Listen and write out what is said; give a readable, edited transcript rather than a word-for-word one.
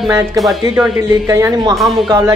Match के बाद T20 league का यानी महामुकाबला।